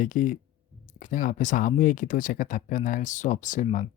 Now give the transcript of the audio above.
얘기 그냥 앞에서 아무 얘기도 제가 답변할 수 없을 만큼.